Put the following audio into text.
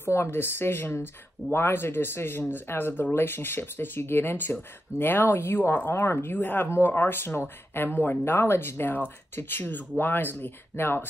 Informed decisions, wiser decisions as of the relationships that you get into. Now you are armed. You have more arsenal and more knowledge now to choose wisely. Now,